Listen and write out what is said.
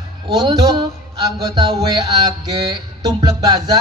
Untuk anggota WAG Tumplek Baza.